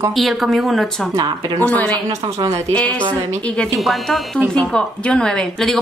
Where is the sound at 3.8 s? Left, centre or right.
Centre.